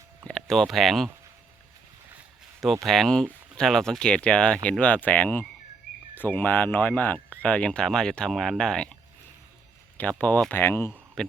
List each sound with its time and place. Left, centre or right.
0.3 s speech: centre
2.8 s speech: centre
10.0 s speech: centre
10.5 s speech: left
11.2 s speech: centre